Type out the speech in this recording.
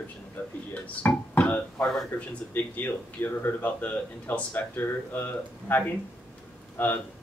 Encryption with FPGAs. Hardware encryption is a big deal. Have you ever heard about the Intel Spectre hacking?